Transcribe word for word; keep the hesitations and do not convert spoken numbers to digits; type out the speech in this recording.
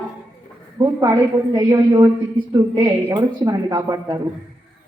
భూమి పాడైపోతుంది, అయ్యో అయ్యో అని చింతిస్తూ ఉంటే ఎవరొచ్చి మనల్ని కాపాడతారు?